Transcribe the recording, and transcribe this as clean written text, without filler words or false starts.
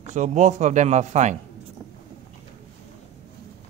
So both of them are fine.